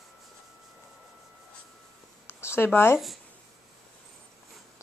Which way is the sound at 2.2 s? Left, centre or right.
Left.